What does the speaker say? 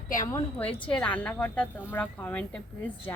কেমন হয়েছে রান্নাঘরটা তোমরা কমেন্টে প্লিজ।